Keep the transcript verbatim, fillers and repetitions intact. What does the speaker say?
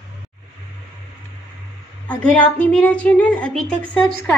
अगर आपने मेरा चैनल अभी तक सब्सक्राइब।